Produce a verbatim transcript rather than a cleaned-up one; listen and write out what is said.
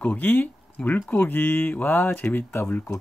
물고기, 물고기. 와, 재밌다, 물고기.